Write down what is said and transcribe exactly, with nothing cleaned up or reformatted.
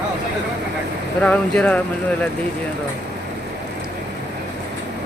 Ora unjera melu ela di.